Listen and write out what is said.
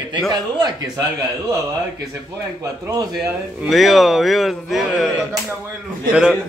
Que tenga duda, que salga de duda, ¿va? Que se ponga en cuatro, a ver. Vivo, vivo, vivo. Pero.